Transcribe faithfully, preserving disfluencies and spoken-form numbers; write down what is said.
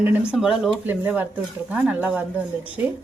ரெண்டு நிமிஷம் போல் லோ ஃப்ளேம்லேயே வறுத்து விட்டுருக்கேன். நல்லா வறுந்து வந்துடுச்சு.